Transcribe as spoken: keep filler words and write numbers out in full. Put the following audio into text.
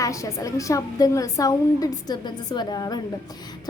Clashes അല്ലെങ്കിൽ ശബ്ദങ്ങൾ, sound disturbances വരാറുണ്ട്.